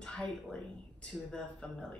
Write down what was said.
Tightly to the familiar.